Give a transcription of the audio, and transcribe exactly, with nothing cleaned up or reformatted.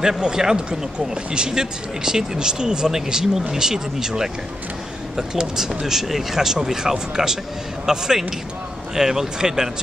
Weblogje aan te kunnen kondigen. Je ziet het, ik zit in de stoel van Nick en Simon en die zitten niet zo lekker. Dat klopt, dus ik ga zo weer gauw verkassen. Maar Frank, eh, want ik vergeet bijna te